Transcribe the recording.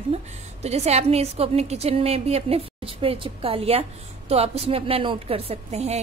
ना। तो जैसे आपने इसको अपने किचन में भी अपने फ्रिज पे चिपका लिया तो आप उसमें अपना नोट कर सकते हैं।